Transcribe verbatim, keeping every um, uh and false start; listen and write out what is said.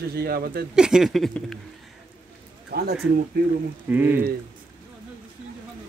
Yaba adadi. Kandi akina umupira umwe. Mm.